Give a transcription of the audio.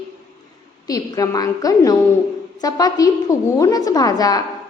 टीप क्रमांक 9, चपाती फुगवूनच भाजा.